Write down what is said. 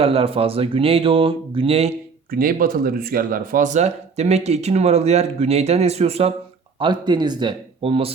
Fazla. Güneydoğu, güney, güneybatılı rüzgarlar fazla. Demek ki 2 numaralı yer güneyden esiyorsa Akdeniz'de olması.